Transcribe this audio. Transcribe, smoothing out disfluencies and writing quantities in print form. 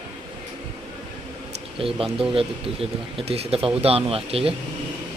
ये बंद हो गया, तो दूसरी दफ़ा, ये तीसरी दफ़ा खुद ऑन हुआ है, ठीक है।